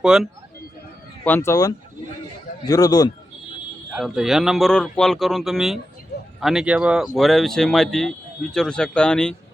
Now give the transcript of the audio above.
5502. चालतं, ह्या नंबरवर कॉल करून तुम्ही अनेक या घोड्याविषयी माहिती विचारू शकता आणि.